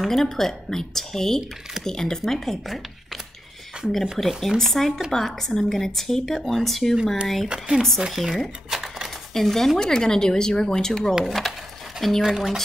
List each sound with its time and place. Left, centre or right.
0.0 s speech: centre
3.8 s speech: centre
4.2 s speech: centre
7.4 s speech: centre
8.1 s speech: centre
8.6 s a sound: centre
9.3 s speech: centre